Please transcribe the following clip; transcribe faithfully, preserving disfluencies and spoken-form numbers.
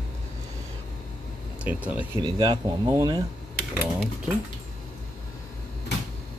Tentando aqui ligar com a mão, né? Pronto.